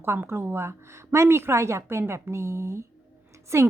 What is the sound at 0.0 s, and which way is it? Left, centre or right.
Speech, right.